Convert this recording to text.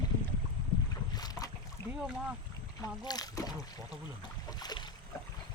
দিও মা, মা গো। কথা বলো না।